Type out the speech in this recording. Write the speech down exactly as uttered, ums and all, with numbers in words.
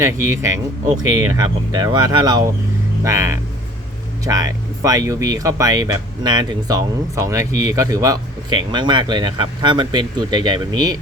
นาทีแข็งโอเคนะครับผมแต่ว่าถ้าเราอ่า ฉายไฟ ยู วี เข้าไปแบบนานถึง สอง สอง นาทีก็ถือว่าแข็งมากๆเลยนะครับ ถ้ามันเป็นจุดใหญ่ ๆ แบบนี้